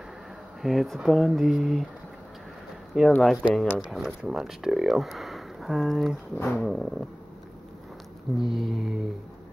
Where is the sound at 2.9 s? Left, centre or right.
Centre.